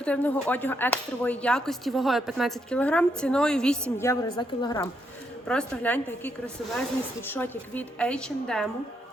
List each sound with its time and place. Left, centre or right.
0.0 s speech: centre
5.5 s speech: centre